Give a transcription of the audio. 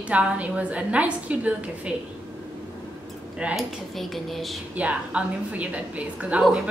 Town, it was a nice, cute little cafe, right? Cafe Ganesh. Yeah, I'll never forget that place because I'll never